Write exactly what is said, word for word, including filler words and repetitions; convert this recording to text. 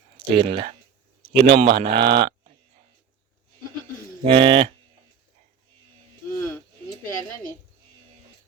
ตื่นแล้ว กินนมบ่นะ เออ อืมนี่แฟนนั่นนี่